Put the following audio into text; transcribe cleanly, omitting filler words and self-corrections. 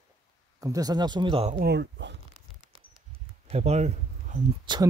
금태산 약수입니다. 오늘 해발 한